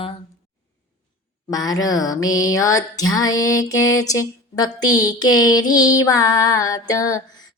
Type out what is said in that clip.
12મે અધ્યાયે કે છે ભક્તિ કેરી વાત.